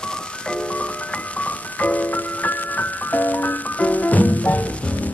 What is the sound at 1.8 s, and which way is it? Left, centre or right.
Music, left.